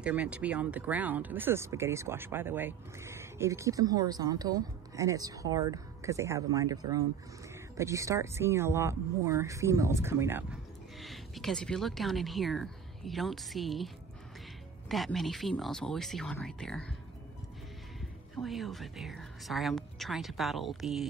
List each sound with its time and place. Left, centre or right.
0.0 s speech: centre
14.9 s speech: centre
18.3 s speech: centre